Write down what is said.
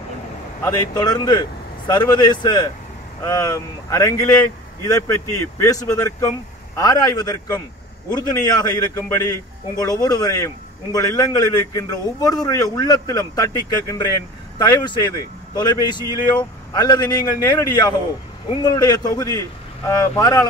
அதைத் தொடர்ந்து சர்வதேச அரங்கிலே இதை பற்றி பேசுவதற்கும் ஆராய்வதற்கும் உறுதுணையாக இருக்கும்படி உங்கள் ஒவ்வொருவரையும் உங்கள் இல்லங்களில் இருக்கின்ற ஒவ்வொருவருடைய உள்ளத்திலும் தட்டி கேட்கின்றேன். தயவு செய்து தொலைபேசியிலேயோ அல்லது நீங்கள் நேரடியாகவோ உங்களுடைய தொகுதி பாராளுமன்ற.